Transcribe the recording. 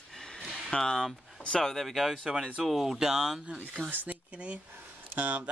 So there we go. So when it's all done, it's going to sneak in here.